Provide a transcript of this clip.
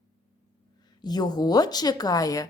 Його чекає.